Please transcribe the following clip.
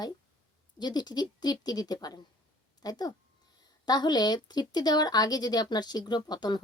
যদি তৃপ্তি দিতে পারেন, তাই তো? তাহলে তৃপ্তি দেওয়ার আগে যদি আপনার শীঘ্র পতন।